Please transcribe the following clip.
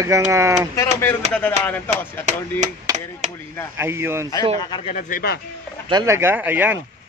Talagang Pero meron na dadaanan to, si Attorney Eric Molina. Ayun. So, Ayun, nakakarga na sa iba. Talaga, ayan.